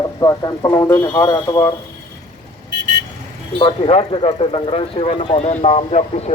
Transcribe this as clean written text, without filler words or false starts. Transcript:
دا کیمپ لاؤندے نیں ہر ایتوار۔ باقی ہر جگہ تے لنگراں دی سیوا نبھاؤندے، نام جپ دی سیوا۔